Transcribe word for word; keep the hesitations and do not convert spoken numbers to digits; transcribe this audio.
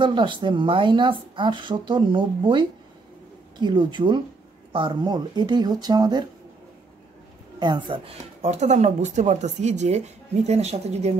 আসছে মাইনাস আটশত নব্বই কিলোজুল পার মোল। এটাই হচ্ছে আমাদের অ্যান্সার। অর্থাৎ আমরা বুঝতে পারতেছি যে মিথেনের সাথে যদি আমি